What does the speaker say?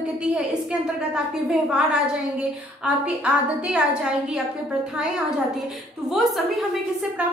है, इसके अंतर्गत आपके व्यवहार आ जाएंगे, आपकी आदतें आ जाएंगी, आपकी प्रथाएं आ जाती है। तो वो सभी हमें किससे प्राप्त